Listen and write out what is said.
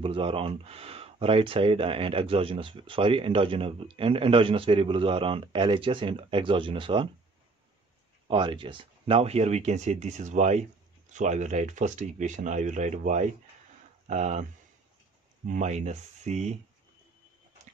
Are on right side and endogenous variables are on LHS and exogenous on RHS. Now here we can say this is y, so I will write first equation, I will write y minus c.